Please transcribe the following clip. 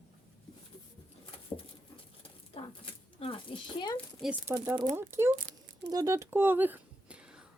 Так, і ще із подарунків додаткових.